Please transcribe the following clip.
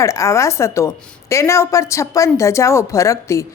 આવાસ હતો. તેના ઉપર 56 ધજાઓ ફરકતી.